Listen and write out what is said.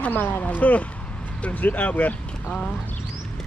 ทำอะไรล่ะลูก Sit up ไง อ๋อ